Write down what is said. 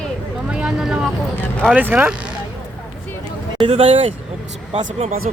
Mamaya na lang ako. Alis ka na? Dito tayo, guys. Pasok lang, pasok.